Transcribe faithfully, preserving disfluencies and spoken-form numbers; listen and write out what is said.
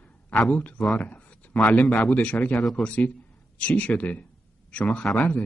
عبود وا رفت. معلم به عبود اشاره کرد و پرسید چی شده؟ شما خبر دارید؟